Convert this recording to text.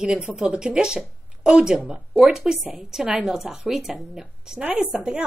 He didn't fulfill the condition. O Dilma, or do we say Tanai Milta Achrita? No, Tanai is something else.